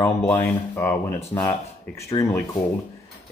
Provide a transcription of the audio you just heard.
Ground blind when it's not extremely cold.